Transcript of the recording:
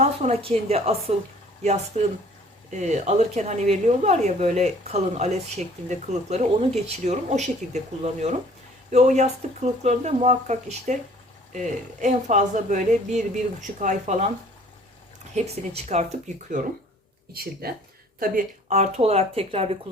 Sonra kendi asıl yastığın alırken hani veriliyorlar ya böyle kalın ales şeklinde kılıfları, onu geçiriyorum. O şekilde kullanıyorum. Ve o yastık kılıflarını da muhakkak işte en fazla böyle 1-1,5 ay falan hepsini çıkartıp yıkıyorum içinde. Tabi artı olarak tekrar bir